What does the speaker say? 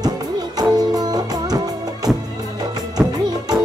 चलना पाऊं। मातृभूमि।